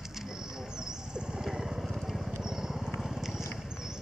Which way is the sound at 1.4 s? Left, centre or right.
Centre.